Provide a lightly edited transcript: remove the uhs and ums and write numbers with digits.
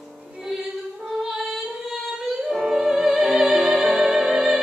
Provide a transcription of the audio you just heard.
In meinem